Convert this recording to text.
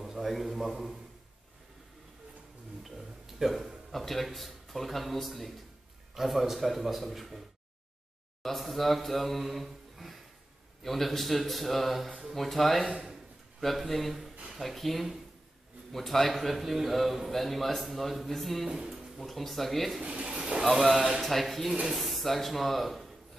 Was Eigenes machen. Und ja. Hab direkt volle Kanne losgelegt. Einfach ins kalte Wasser gesprungen. Du hast gesagt, ihr unterrichtet Muay Thai, Grappling, Taikin. Muay Thai, Grappling werden die meisten Leute wissen, worum es da geht. Aber Taikin ist, sag ich mal,